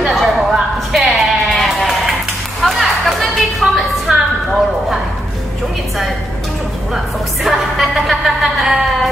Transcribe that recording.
就最好啦。耶！好啦，咁呢啲 comments 差唔多咯喎。總結就係觀眾好難服侍。